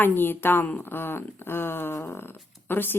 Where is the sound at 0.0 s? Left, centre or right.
Left.